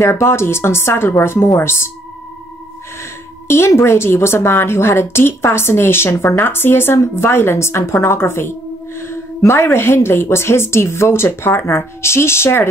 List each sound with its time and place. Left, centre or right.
0.0 s a woman's voice: left
3.4 s a woman's voice: left